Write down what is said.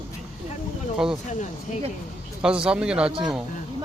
삶은 건 5,000원, 3개. 가서 삶는 게 낫지 뭐.